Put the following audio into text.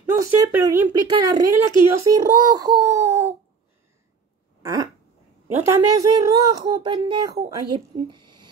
No sé, pero no implica la regla que yo soy rojo. Ah, yo también soy rojo, pendejo. Ay.